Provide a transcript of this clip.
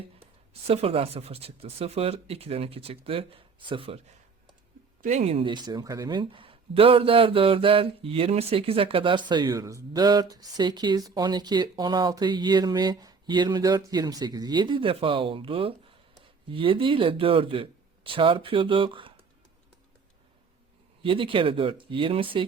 0'dan 0 çıktı 0, 2'den 2 çıktı 0. Rengini değiştirelim kalemin. 4'er 4'er 28'e kadar sayıyoruz. 4, 8, 12, 16, 20, 24, 28. 7 defa oldu. 7 ile 4'ü çarpıyorduk. 7 kere 4 28.